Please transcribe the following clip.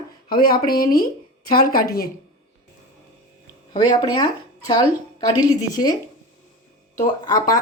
હવે આપણે એની છાલ કાઢીએ. હવે આપણે આ છાલ કાઢી લીધી છે. તો આ.